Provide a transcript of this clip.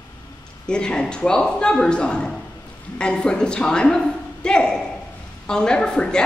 It had 12 numbers on it, and for the time of day. I'll never forget.